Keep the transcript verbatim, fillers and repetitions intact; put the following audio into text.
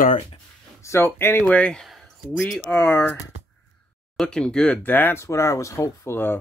Sorry. So anyway, we are looking good. That's what I was hopeful of.